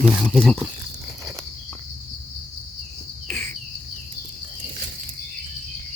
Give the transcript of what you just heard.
ย่างไปทางพุ้น